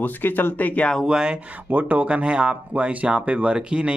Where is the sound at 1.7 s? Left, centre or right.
Right.